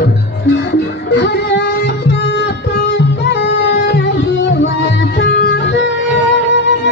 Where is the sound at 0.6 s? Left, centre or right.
Left.